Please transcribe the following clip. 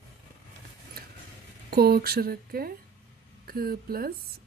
ಕೋ ಅಕ್ಷರಕ್ಕೆ ಕ ಪ್ಲಸ್.